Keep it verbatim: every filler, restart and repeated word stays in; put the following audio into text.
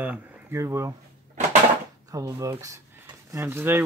Uh, Goodwill, a couple of bucks. And today.